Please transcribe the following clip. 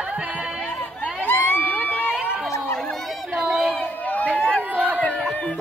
Okay. Helen, Judith. Oh, yung itlog. Dalian mo, dalian.